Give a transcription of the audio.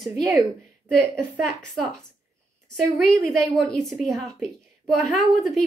of view that affects that. So really they want you to be happy. But how other people